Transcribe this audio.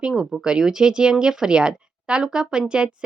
ઊભું કર્યું છે, જે અંગે ફરિયાદ તાલુકા પંચાયત.